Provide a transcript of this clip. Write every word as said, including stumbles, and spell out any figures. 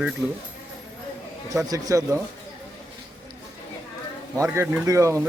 రేట్లు ఒకసారి చెక్ చేద్దాం. మార్కెట్ నిండుగా ఉంది.